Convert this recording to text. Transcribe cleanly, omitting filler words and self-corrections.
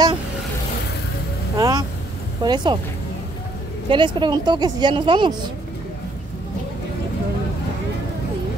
Ah, por eso. ¿Qué les preguntó? Que si ya nos vamos.